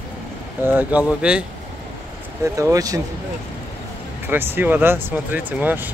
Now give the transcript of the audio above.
Голубей. Это очень красиво, да? Смотрите, Маш.